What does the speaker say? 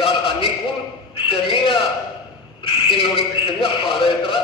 Ανήκουν σε μια φαρέτρα.